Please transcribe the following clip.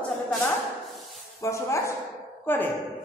অঞ্চলে তারা বসবাস করে।